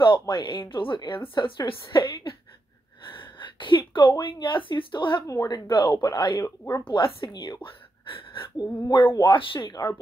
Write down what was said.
Felt my angels and ancestors saying, keep going. Yes, you still have more to go, but we're blessing you. We're washing our